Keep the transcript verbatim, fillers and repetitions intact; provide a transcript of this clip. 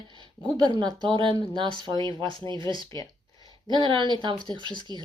gubernatorem na swojej własnej wyspie. Generalnie tam w tych wszystkich